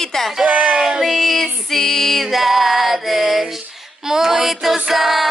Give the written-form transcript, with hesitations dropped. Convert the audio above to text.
Felicidades, muitos.